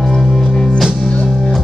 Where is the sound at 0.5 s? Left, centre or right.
Left.